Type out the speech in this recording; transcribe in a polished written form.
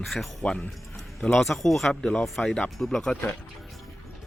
แค่ควัน เดี๋ยวรอสักครู่ครับ เดี๋ยวรอไฟดับปุ๊บเราก็จะ